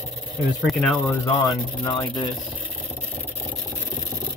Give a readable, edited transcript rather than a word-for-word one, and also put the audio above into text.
It was freaking out while it was on, not like this.